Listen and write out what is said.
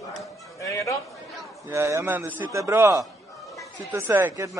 Är ni redo? Jajamän, det sitter bra. Sitter säkert.